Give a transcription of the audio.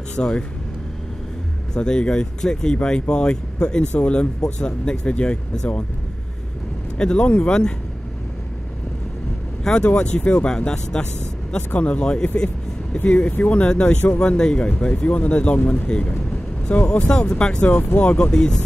So there you go. Click eBay, buy, put install them, watch that next video, and so on. In the long run, how do I actually feel about it? That's kind of like, if you want to know short run, there you go. But if you want to know long run, here you go. So I'll start with the backstory of why I got these.